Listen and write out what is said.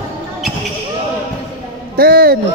10.